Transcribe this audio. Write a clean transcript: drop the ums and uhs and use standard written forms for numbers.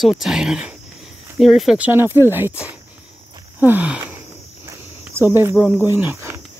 So tired. The reflection of the light. So Bev Brown going up.